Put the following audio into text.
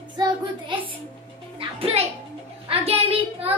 So good as now play a game.